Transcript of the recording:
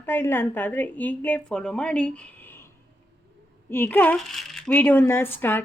ಇಲ್ಲ ಅಂತಾದರೆ ಈಗಲೇ ಫಾಲೋ ಮಾಡಿ. ಈಗ ವಿಡಿಯೋನ ಸ್ಟಾರ್ಟ್.